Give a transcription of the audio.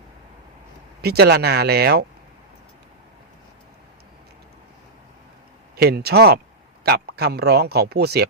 พิจารณาแล้ว เห็นชอบกับคำร้องของผู้เสีย